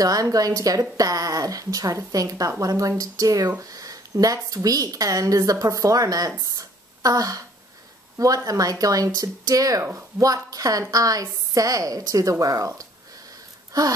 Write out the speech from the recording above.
So I'm going to go to bed and try to think about what I'm going to do. Next weekend is the performance. What am I going to do? What can I say to the world?